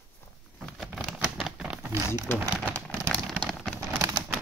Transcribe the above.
Зиппо.